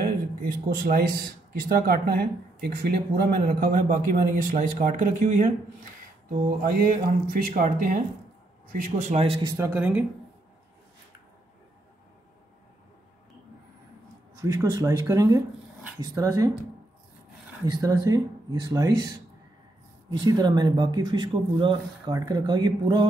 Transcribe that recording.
इसको स्लाइस किस तरह काटना है। एक फ़िले पूरा मैंने रखा हुआ है, बाकी मैंने ये स्लाइस काट कर रखी हुई है। तो आइए हम फ़िश काटते हैं। फ़िश को स्लाइस किस तरह करेंगे। फ़िश को स्लाइस करेंगे इस तरह से, इस तरह से ये स्लाइस। इसी तरह मैंने बाकी फ़िश को पूरा काट कर रखा। ये पूरा।